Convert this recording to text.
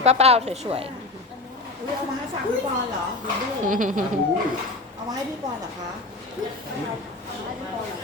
ป้าเปาสวย อุ๊ยเอามาให้ฝากพี่ปอนเหรอ เอามาให้พี่ปอนเหรอคะ